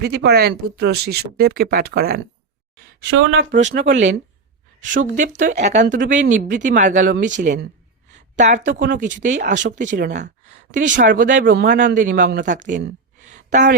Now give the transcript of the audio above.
নিবৃত্তিপরায়ণ পুত্র শ্রী শুকদেবকে পাঠ করান। শৌনক প্রশ্ন করলেন, শুকদেব তো একান্তরূপেই নিবৃত্তি মার্গাবলম্বী ছিলেন, তার তো কোনো কিছুতেই আসক্তি ছিল না, তিনি সর্বদাই ব্রহ্মানন্দে নিমগ্ন থাকতেন, তাহলে